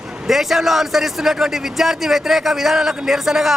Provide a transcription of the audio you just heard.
దేశంలో అనుసరిస్తున్నటువంటి విద్యార్థి వ్యతిరేక విధానాలకు నిరసనగా.